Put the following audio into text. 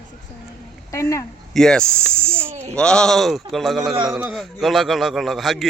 10 ആണ്. യെസ്, വാവ്, കൊള്ളാം കൊള്ളാം കൊള്ളാം കൊള്ളാം കൊള്ളാം കൊള്ളാം. ഹഗ്.